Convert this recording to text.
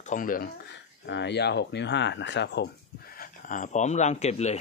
ทองเหลือง ยาว6 นิ้ว 5นะครับผม พร้อมรางเก็บเลย